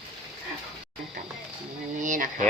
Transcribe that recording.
กันนี่นะคะ